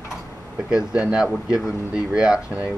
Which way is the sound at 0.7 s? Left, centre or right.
Centre.